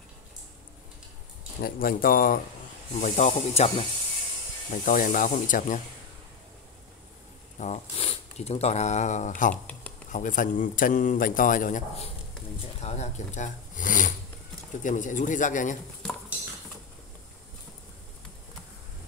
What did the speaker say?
Đấy, vành to không bị chập này, vành to đèn báo không bị chập nhá. Đó, thì chứng tỏ là hỏng cái phần chân vành to này rồi nhá. Mình sẽ tháo ra kiểm tra. Trước tiên mình sẽ rút hết rác ra nhé.